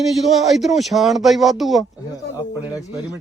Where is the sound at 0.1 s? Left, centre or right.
Centre.